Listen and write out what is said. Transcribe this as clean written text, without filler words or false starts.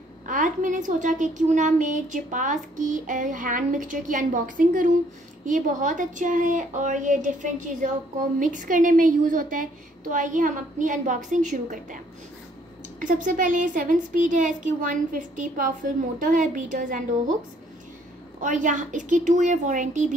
आज मैंने सोचा कि क्यों ना मैं जिपास की हैंड मिक्सचर की अनबॉक्सिंग करूं। ये बहुत अच्छा है और ये डिफरेंट चीज़ों को मिक्स करने में यूज़ होता है। तो आइए हम अपनी अनबॉक्सिंग शुरू करते हैं। सबसे पहले ये 7 स्पीड है, इसकी 150 पावरफुल मोटर है, beaters and 2 hooks, और यहाँ इसकी 2 ईयर वारंटी भी।